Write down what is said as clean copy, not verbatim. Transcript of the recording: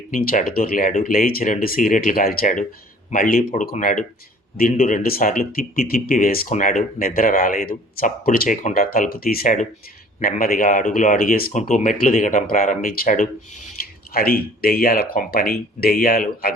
నుంచి అటు దొర్లాడు. లేచి 2 సిగరెట్లు కాల్చాడు. మళ్ళీ పడుకున్నాడు. దిండు రెండుసార్లు తిప్పి తిప్పి వేసుకున్నాడు. నిద్ర రాలేదు. చప్పుడు చేయకుండా తలుపు తీశాడు. నెమ్మదిగా అడుగులు అడుగేసుకుంటూ మెట్లు దిగడం ప్రారంభించాడు. అది దెయ్యాల కొంపని, దెయ్యాలు.